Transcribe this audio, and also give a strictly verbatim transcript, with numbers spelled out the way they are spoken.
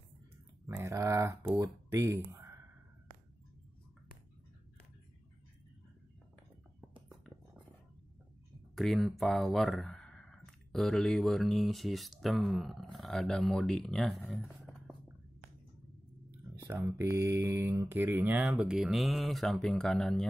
Merah putih. Green Power Early Warning System, ada modinya ya. Samping kirinya begini, samping kanannya.